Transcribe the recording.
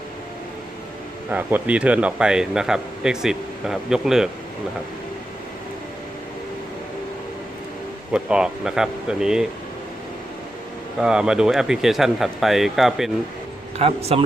กด Return ออกไปนะครับ Exit นะครับ ยกเลิกนะครับ กดออกนะครับ ตัวนี้ ก็มาดูแอปพลิเคชันถัดไปก็เป็น ครับสำ